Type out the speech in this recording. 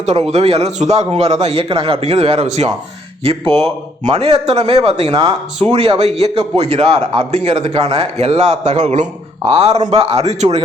உதவியாளர் சுதா கொங்கரா தான் இயக்குனாங்க அப்படிங்கிறது வேற விஷயம். இப்போ மணிரத்னமே பார்த்தீங்கன்னா சூர்யாவை இயக்கப் போகிறார் அப்படிங்கிறதுக்கான எல்லா தகவல்களும் ஆரம்ப அறிச்சுவடுகள்.